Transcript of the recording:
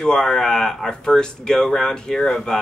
To our first go round here of